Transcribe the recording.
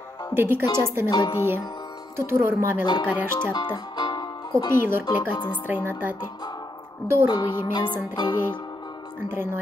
Dedic această melodie tuturor mamelor care așteaptă, copiilor plecați în străinătate, dorului imens între ei, între noi.